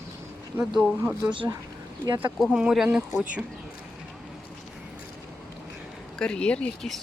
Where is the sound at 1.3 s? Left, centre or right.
Right.